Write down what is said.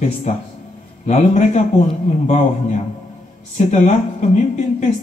Pesta. Lalu mereka pun membawanya. Setelah pemimpin pesta